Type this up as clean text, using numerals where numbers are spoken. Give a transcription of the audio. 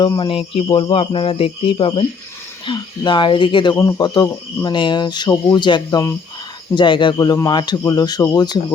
মানে কি বলবো, আপনারা দেখতেই পাবেন। আর এদিকে দেখুন কত মানে সবুজ একদম জায়গাগুলো, মাঠগুলো সবুজ।